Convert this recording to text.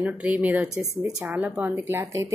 Tree మీద వచ్చేసింది. చాలా బాగుంది క్లాత్ అయితే.